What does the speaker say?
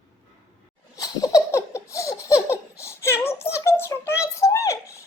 আমি কি এখন ছোট আছি মা?